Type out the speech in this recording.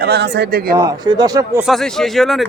Side দেখে। হ্যাঁ, সেই দর্শক 85 শেষ হলো।